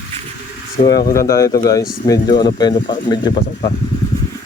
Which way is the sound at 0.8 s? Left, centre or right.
Centre.